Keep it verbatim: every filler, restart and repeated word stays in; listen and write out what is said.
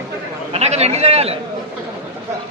అన్న, కొంచెం వెనక్కి జరగాలి.